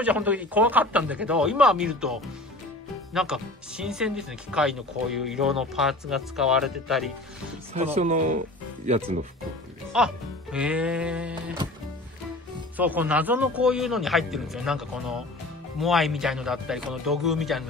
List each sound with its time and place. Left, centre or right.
0.0 s speech: centre
7.7 s speech: centre
9.9 s speech: centre
12.7 s speech: centre